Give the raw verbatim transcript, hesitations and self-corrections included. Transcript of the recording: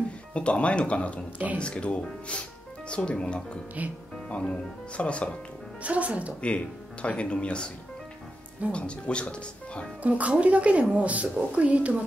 もっと甘いのかなと思ったんですけど、ええ、そうでもなく、ええ、あのサラサラとサラサラと、ええ、大変飲みやすい感じで美味しかったです。はい、この香りだけでもすごくいいトマト。